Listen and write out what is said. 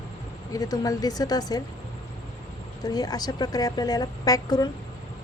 इथे तुम्हाला दिसत असेल, तर हे अशा प्रकारे आपल्याला याला पॅक करून.